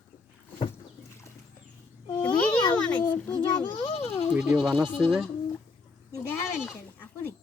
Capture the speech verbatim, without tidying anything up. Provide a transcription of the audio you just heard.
Video বানাইছি। Video বানাচ্ছি যে। দেখাবেন কেন আপনি?